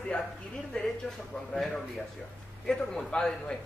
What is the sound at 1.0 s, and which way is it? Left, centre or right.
A man's voice, centre.